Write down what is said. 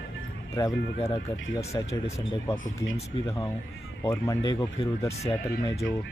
Travel वगैरह करती है और सैटरडे संडे को आपको गेम्स भी दिखाऊँ और मंडे को फिर उधर सिएटल में जो।